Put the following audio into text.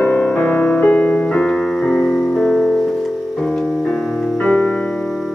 (no speech)